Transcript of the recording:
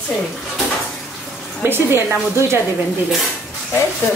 বেশি দিয়ে না, দুইটা দিবেন দিলে। এই তো।